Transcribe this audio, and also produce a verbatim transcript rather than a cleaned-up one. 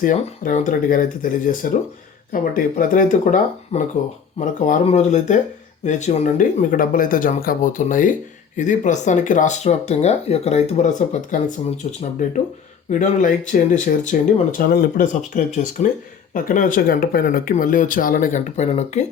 CM Revanth Reddy గారు అయితే తెలియజేశారు. కాబట్టి ప్రతి రైతు కూడా మనకు మరొక వారం రోజులైతే వేచి ఉండండి, మీకు డబ్బులు అయితే జమ కాబోతున్నాయి. ఇది ప్రస్తుతానికి రాష్ట్ర వ్యాప్తంగా ఈ యొక్క రైతు భరోసా పథకానికి సంబంధించి వచ్చిన అప్డేటు. వీడియోను లైక్ చేయండి, షేర్ చేయండి. మన ఛానల్ని ఇప్పుడే సబ్స్క్రైబ్ చేసుకుని పక్కనే వచ్చే గంట పైన నొక్కి, మళ్ళీ వచ్చే ఆలనే గంట పైన నొక్కి.